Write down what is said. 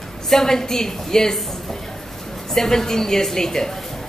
17 years later.